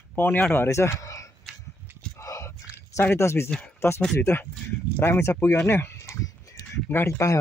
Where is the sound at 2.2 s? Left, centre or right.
Left.